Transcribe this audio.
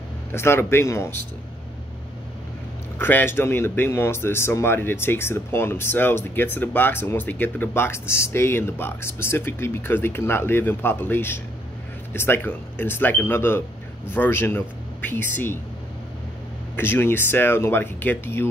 That's not a big monster. A crash dummy and a big monster is somebody that takes it upon themselves to get to the box, and once they get to the box, to stay in the box, specifically because they cannot live in population. It's like another version of PC. Because you in your cell, nobody can get to you.